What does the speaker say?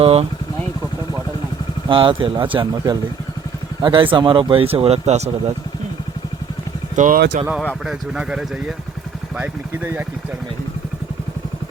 નહીં, કોપરે બોટલ નહીં. હા, થેલા આ ચેનમાં પહેલી. આ ગાઈસ, અમારો ભાઈ છે, ઓળખતા હશો કદાચ. તો ચલો, હવે આપણે જૂના ઘરે જઈએ. બાઇક મૂકી દઈએ આ કિચડમાં.